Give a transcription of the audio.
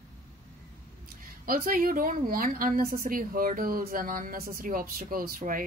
Also, you don't want unnecessary hurdles and unnecessary obstacles, right?